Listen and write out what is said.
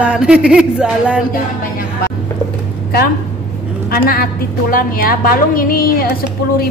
Jalan. Jangan banyak. Kam, anak hati tulang ya. Balung ini 10.000.